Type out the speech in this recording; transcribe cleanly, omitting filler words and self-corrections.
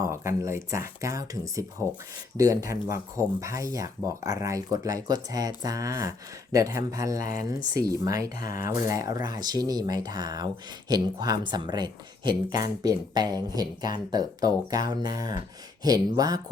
ต่อกันเลยจ้ะ9ถึง16 เดือนธันวาคมไพ่อยากบอกอะไรกดไลค์กดแชร์จ้า The Temperance สี่ไม้เท้าและราชินีไม้เท้า เห็นความสำเร็จ เห็นการเปลี่ยนแปลง เห็นการเติบโตก้าวหน้า เห็นว่า